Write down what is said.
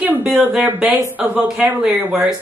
Can build their base of vocabulary words.